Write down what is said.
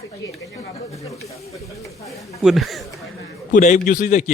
ผู้ใดอยู่ศรีสะเก